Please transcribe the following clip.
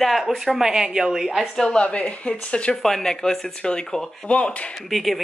That was from my Aunt Yoli. I still love it. It's such a fun necklace. It's really cool. Won't be giving